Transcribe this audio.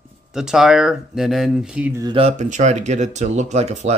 the tire and then heated it up and tried to get it to look like a flat